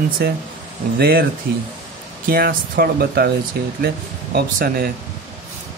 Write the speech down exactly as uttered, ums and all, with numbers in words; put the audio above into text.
બનશે વેરથી. ક્યાં સ્થળ બતાવે છે, એટલે ઓપ્શન એ.